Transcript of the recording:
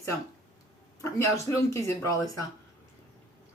У мене аж слюнки зібралися.